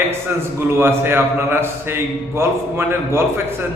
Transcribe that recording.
এক্সচেঞ্জগুলো আছে, আপনারা সেই গলফ ওমানের গলফ এক্সচেঞ্জ।